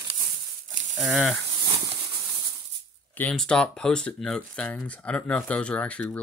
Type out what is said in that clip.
GameStop post-it note things. I don't know if those are actually